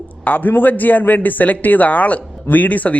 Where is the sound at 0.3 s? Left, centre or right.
Left.